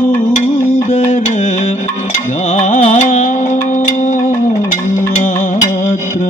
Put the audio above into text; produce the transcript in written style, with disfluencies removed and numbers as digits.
ಸುಂದರ ಗಾತ್ರ.